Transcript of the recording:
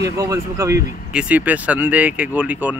गोवंश में कभी भी। किसी पे संदेह के गोली कौन।